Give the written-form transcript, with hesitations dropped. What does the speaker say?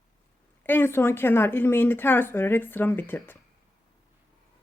En son kenar ilmeğini ters örerek sıramı bitirdim.